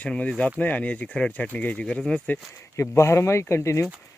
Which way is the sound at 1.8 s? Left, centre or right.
Centre.